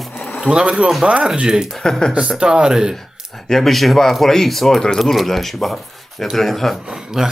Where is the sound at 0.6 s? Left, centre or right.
Right.